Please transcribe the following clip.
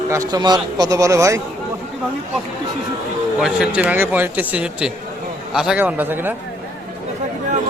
Customer কত বলে ভাই? 65 ভাঙে 65, 66। আশা কেমন বেচা কিনা?